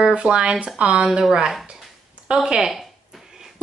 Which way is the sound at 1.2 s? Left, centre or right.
Centre.